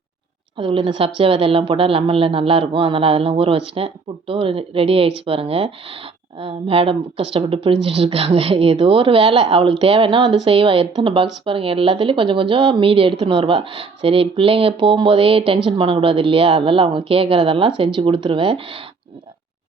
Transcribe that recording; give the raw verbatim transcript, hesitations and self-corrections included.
அதுக்குள்ளே இந்த சப்ஜா விதையெல்லாம் போட்டால் லெமனில் நல்லாயிருக்கும். அதனால் அதெல்லாம் ஊற வச்சுட்டேன். புட்டும் ரெடி ஆகிடுச்சு பாருங்கள். மேடம் கஷ்டப்பட்டு பிழிஞ்சிட்டு இருக்காங்க. ஏதோ ஒரு வேலை அவளுக்கு தேவைன்னா வந்து செய்வாள். எத்தனை பாக்ஸ் பாருங்கள், எல்லாத்துலேயும் கொஞ்சம் கொஞ்சம் மீதி எடுத்துன்னு வருவாள். சரி, பிள்ளைங்க போகும்போதே டென்ஷன் பண்ணக்கூடாது இல்லையா, அதெல்லாம் அவங்க கேட்குறதெல்லாம் செஞ்சு கொடுத்துருவேன்.